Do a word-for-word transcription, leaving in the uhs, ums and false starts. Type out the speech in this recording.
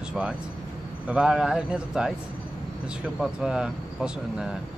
Gezwaaid. We waren eigenlijk net op tijd. De schildpad was een